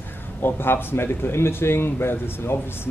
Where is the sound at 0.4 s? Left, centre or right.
Left.